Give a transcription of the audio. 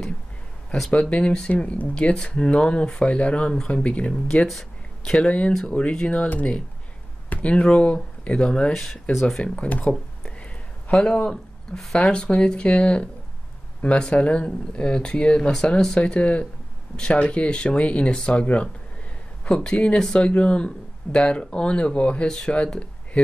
پس باید بنویسیم get، نام اون فایل رو هم می‌خوایم بگیریم، get client original name. این رو ادامهش اضافه می‌کنیم. خب، حالا فرض کنید که مثلا توی مثلا سایت شبکه اجتماعی اینستاگرام، خب توی اینستاگرام در آن واحد شاید.